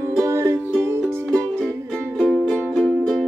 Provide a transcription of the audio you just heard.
What a thing to do.